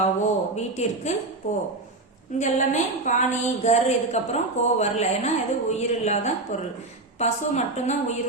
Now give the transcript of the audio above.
ஓ வீட்டிற்கு போ. இந்த எல்லாமே பானி, கர், இதுக்கப்புறம் கோ வரல. ஏன்னா இது உயிர் இல்லாத பொருள். பசு மட்டும்தான் உயிர்.